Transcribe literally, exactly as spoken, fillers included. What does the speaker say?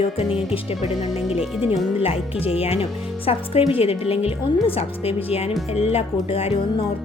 ഒക്കെ നിങ്ങൾക്ക് ഇഷ്ടപ്പെടുന്നുണ്ടെങ്കിൽ ഇതിനെ ഒന്ന് ലൈക്ക് ചെയ്യാനും സബ്സ്ക്രൈബ് ചെയ്തിട്ടില്ലെങ്കിൽ ഒന്ന് സബ്സ്ക്രൈബ് ചെയ്യാനും എല്ലാ കൂട്ടുകാരും ഒന്ന് ഓർത്ത്.